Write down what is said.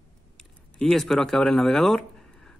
Y espero a que abra el navegador.